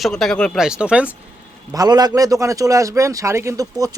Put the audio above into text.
টাকা করে প্রাইস। তো ফ্রেন্ডস, ভালো লাগলে দোকানে চলে আসবেন। শাড়ি কিন্তু প্রচুর।